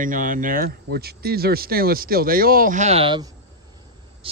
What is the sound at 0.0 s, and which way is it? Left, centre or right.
A man's voice, right.